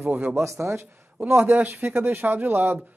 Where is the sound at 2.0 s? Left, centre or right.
Right.